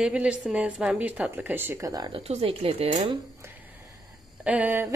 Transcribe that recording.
Ekleyebilirsiniz. Ben bir tatlı kaşığı kadar da tuz ekledim. Ve